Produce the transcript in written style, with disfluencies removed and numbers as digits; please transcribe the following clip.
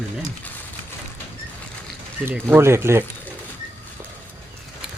นั่นแหละ ที่เลข โอ้ เลข